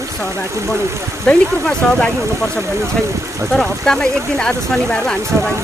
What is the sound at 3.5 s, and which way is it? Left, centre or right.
Speech, centre.